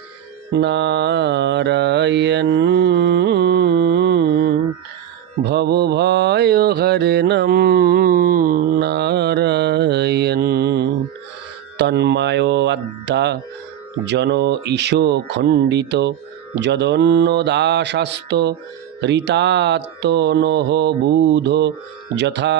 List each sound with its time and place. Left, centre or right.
0.5 s mantra: right
11.8 s music: right
14.1 s mantra: right